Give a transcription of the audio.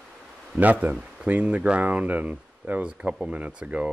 Nothing. Cleaned the ground, and that was a couple minutes ago.